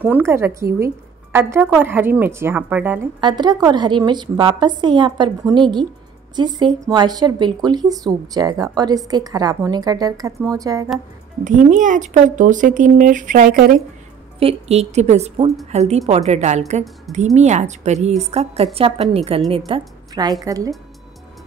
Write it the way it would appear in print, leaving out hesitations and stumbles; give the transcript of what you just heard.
भून कर रखी हुई अदरक और हरी मिर्च यहाँ पर डालें। अदरक और हरी मिर्च वापस से यहाँ पर भुनेगी, जिससे मॉइस्चर बिल्कुल ही सूख जाएगा और इसके ख़राब होने का डर खत्म हो जाएगा। धीमी आंच पर 2 से 3 मिनट फ्राई करें। फिर 1 टेबलस्पून हल्दी पाउडर डालकर धीमी आंच पर ही इसका कच्चापन निकलने तक फ्राई कर लें।